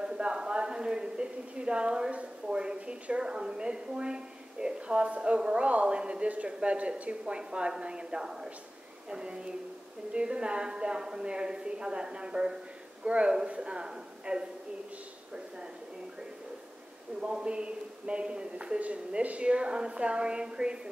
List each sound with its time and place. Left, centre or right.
0.0 s a woman's voice: centre
17.2 s speech: centre